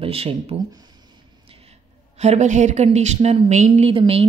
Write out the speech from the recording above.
Shampoo. Herbal hair conditioner, mainly the main